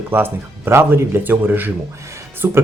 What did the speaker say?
Класних бравлерів для цього режиму. Супер.